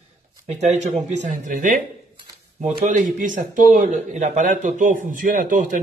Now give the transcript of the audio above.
Está hecho con piezas en 3D, motores y piezas, todo el aparato, todo funciona, todo está en